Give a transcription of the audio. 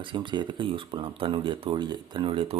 விஷயம் செய்யறதுக்கு யூஸ் பண்ணலாம். தன்னுடைய தோழியை.